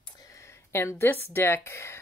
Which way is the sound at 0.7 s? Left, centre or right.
Left.